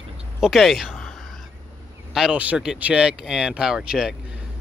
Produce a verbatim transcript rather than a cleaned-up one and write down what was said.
Okay, idle circuit check and power check.